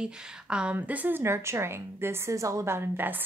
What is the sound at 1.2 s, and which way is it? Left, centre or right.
A woman's voice, right.